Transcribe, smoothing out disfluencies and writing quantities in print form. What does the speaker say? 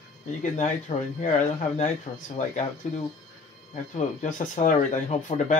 And you get nitro in here. I don't have nitro, so like I have to just accelerate and hope for the best.